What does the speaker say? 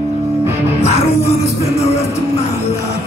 I don't wanna spend the rest of my life.